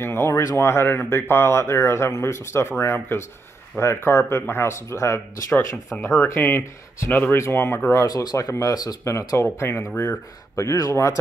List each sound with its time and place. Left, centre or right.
0.0 s speech: left
8.2 s speech: left
9.4 s speech: left